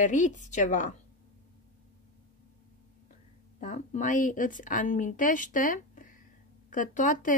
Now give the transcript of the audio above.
Meriți ceva. Da? Mai îți amintește că toate